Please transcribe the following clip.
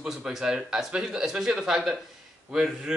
Super excited, especially the fact that we're